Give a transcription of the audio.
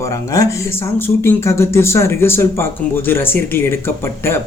வராங்க. இந்த song ஷூட்டிங்காக Trisha rehearsal பார்க்கும்போது ரசிகர்கள் எடுக்கப்பட்ட